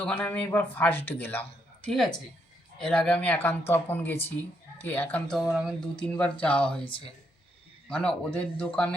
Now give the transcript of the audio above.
দোকানে আমি এবার ফার্স্ট গেলাম, ঠিক আছে। এর আগে আমি একান্ত আপন গেছি, ঠিক একান্ত আপন আমি দু তিনবার যাওয়া হয়েছে। মানে ওদের দোকানে।